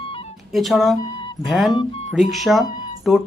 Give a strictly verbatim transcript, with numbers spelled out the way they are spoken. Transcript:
এছাড়া ভ্যান, রিক্সা, টোটো।